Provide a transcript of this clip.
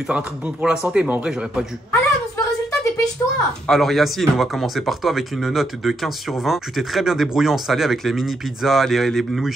Faire un truc bon pour la santé, mais en vrai, j'aurais pas dû. Allez, annonce le résultat, dépêche-toi. Alors Yacine, on va commencer par toi avec une note de 15 sur 20. Tu t'es très bien débrouillé en salé avec les mini pizzas, les nouilles.